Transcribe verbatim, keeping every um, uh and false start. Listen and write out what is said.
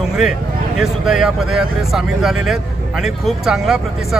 डोंगरे हे सुद्धा या पदयात्रेत सामील झालेले आहेत आणि खूप चांगला प्रतिसाद.